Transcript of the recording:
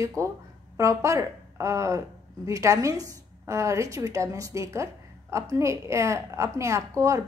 को proper vitamins, rich vitamins देकर अपने आप को और।